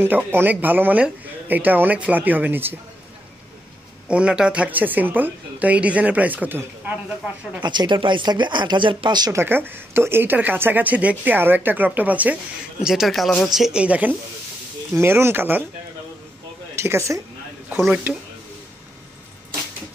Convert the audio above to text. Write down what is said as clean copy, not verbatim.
অনেক ভালো মানের, এটা অনেক ফ্লাফি হবে নিচে। ওড়নাটা থাকছে সিম্পল। তো এই ডিজাইনের প্রাইস কত? আচ্ছা, এটার প্রাইস থাকবে 8500 টাকা। তো এইটার কাছাকাছি দেখতে আরও একটা ক্রপ টপ আছে, যেটার কালার হচ্ছে এই দেখেন মেরুন কালার। ঠিক আছে, খোলো একটু।